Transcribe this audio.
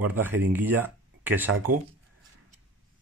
Cuarta jeringuilla que saco.